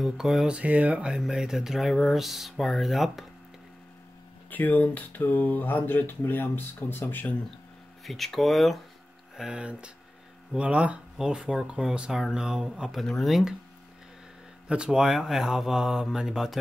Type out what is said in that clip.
Coils here, I made the drivers wired up, tuned to 100 milliamps consumption of each coil, and voila, all four coils are now up and running. That's why I have many batteries.